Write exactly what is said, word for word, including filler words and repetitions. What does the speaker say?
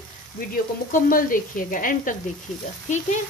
Video को मुकम्मल देखिएगा, एंड तक देखिएगा, ठीक है।